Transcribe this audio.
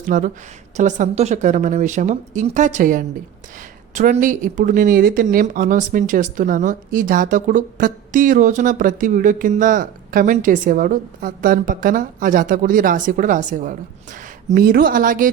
చేస్తున్నారు. చాలా సంతోషకరమైన విషయము. ఇంకా చేయండి. చూడండి, ఇప్పుడు నేను ఏదైతే నేమ్ అనౌన్స్మెంట్ చేస్తున్నానో ఈ జాతకుడు ప్రతి రోజున ప్రతి వీడియో కింద కమెంట్ చేసేవాడు, దాని పక్కన ఆ జాతకుడిది రాసి కూడా రాసేవాడు. మీరు అలాగే.